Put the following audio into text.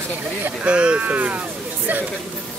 Oh, está buenísimo.